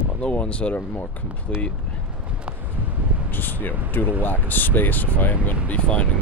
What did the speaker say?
On the ones that are more complete, just, you know, due to lack of space, if I am going to be finding